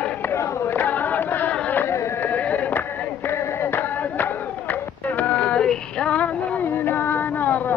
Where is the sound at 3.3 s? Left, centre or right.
Left.